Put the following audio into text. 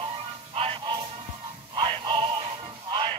Hi-ho, hi-ho.